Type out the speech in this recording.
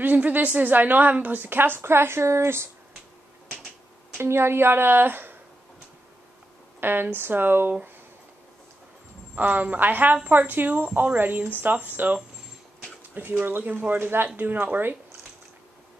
The reason for this is I know I haven't posted Castle Crashers and yada yada, and so I have part 2 already and stuff, so if you were looking forward to that, do not worry.